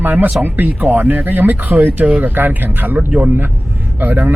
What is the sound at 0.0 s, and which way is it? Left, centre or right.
Speech, right.